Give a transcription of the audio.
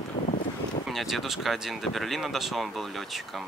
У меня дедушка один до Берлина дошел, он был летчиком.